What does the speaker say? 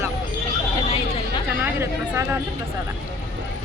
ಚೆನ್ನಾಗಿರುತ್ತೆ ಪ್ರಸಾದ ಅಂದ್ರೆ ಪ್ರಸಾದ.